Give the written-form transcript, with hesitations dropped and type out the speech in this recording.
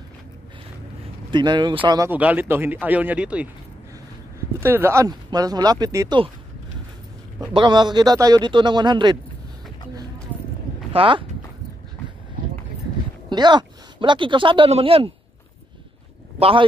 Tingnan yung kasama ko, galit daw, hindi, ayaw niya dito eh. Dito yung daan, mas malapit dito. Baka makakita tayo dito ng 100. Ha? Hindi ah, malaki kalsada naman yan. Bahay.